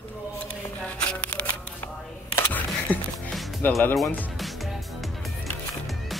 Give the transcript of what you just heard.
Cool things I've ever put on my body. The leather ones? Yeah.